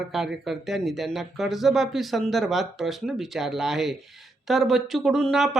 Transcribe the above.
कार्यकर्त्यांनी त्यांना कर्जमाफी संदर्भात प्रश्न विचारला आहे. तर बच्चू कडूंना.